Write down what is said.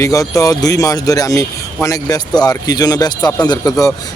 বিগত 2 মাস ধরে আমি অনেক ব্যস্ত। আর কী জন্য ব্যস্ত আপনাদেরকে তো